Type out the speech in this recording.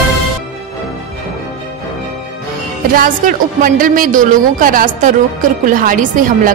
राजगढ़ उपमंडल में दो लोगों का रास्ता रोककर कुल्हाड़ी से हमला।